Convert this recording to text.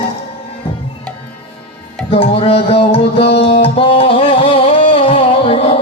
তোমরা দাও দাও।